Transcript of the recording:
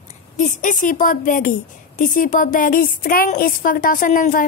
This is Hipoberry. This Hipoberry strength is 4500.